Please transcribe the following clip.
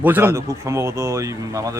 বলছিলাম হয়তো খুব সম্ভবত ওই আমাদের।